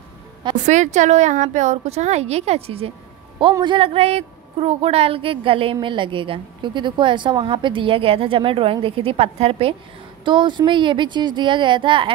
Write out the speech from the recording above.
फिर चलो यहाँ पे और कुछ, हाँ ये क्या चीज़ है, वो मुझे लग रहा है ये क्रोकोडाइल के गले में लगेगा, क्योंकि देखो ऐसा वहाँ पे दिया गया था जब मैं ड्राइंग देखी थी पत्थर पे, तो उसमें ये भी चीज़ दिया गया था।